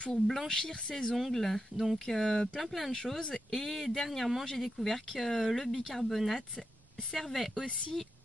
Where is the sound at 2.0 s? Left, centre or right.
Centre.